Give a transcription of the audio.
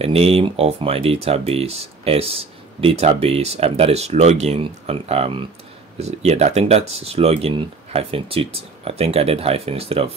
The name of my database is database, and that is login, and yeah, I think that's login hyphen tut. I think I did hyphen instead of.